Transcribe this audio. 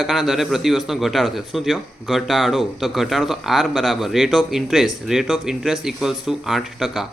ટકાના દરે પ્રતિ વર્ષનો ઘટાડો થયો. શું થયો? ઘટાડો. તો ઘટાડો, તો આર બરાબર rate of interest equals to 8%.